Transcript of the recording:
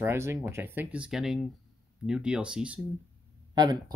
Rising, which I think is getting new DLC soon. Haven't